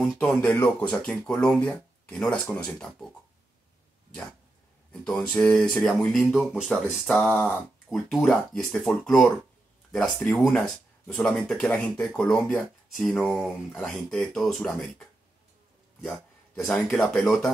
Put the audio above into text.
Montón de locos aquí en Colombia que no las conocen tampoco. Ya. Entonces sería muy lindo mostrarles esta cultura y este folclore de las tribunas, no solamente aquí a la gente de Colombia, sino a la gente de todo Sudamérica. Ya saben que la pelota